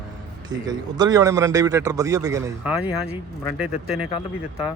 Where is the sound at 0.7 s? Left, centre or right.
Centre.